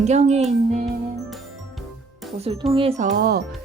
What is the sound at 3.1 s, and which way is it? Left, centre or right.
Speech, right.